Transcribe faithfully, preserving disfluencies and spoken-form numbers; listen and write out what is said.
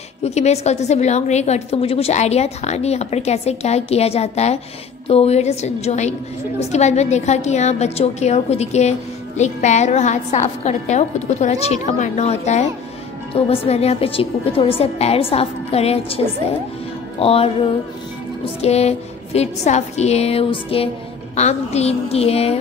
क्योंकि मैं इस कल्चर से बिलोंग नहीं करती तो मुझे कुछ आइडिया था नहीं यहाँ पर कैसे क्या किया जाता है, तो we are just enjoying. उसके बाद मैंने देखा कि यहाँ बच्चों के और खुद के लाइक पैर और हाथ साफ़ करते हैं और ख़ुद को थोड़ा छींटा मारना होता है। तो बस मैंने यहाँ पे चीकू के थोड़े से पैर साफ़ करे अच्छे से और उसके फीट साफ़ किए, उसके आर्म क्लीन किए।